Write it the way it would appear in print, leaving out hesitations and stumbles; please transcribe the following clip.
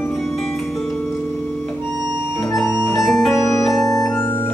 (no speech)